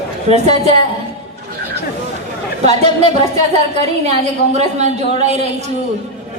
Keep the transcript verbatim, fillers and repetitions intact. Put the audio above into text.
ભ્રષ્ટાચાર, ભાજપને ભ્રષ્ટાચાર કરીને આજે કોંગ્રેસમાં જોડાઈ રહી છું.